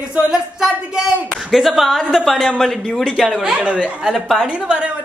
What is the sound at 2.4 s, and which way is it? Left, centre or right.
Speech, centre.